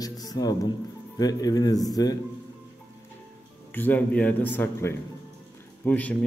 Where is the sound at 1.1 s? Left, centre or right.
Centre.